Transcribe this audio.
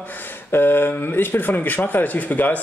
Ich bin von dem Geschmack relativ begeistert.